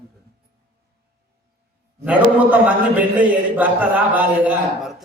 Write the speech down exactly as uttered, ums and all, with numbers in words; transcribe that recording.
నడుము మొత్తం వంగి బెండయ్యేది భర్తదా భార్యదా?